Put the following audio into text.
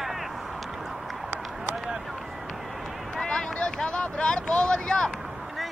شابا منڈیو، شابا، براڑ بہت ودھیا۔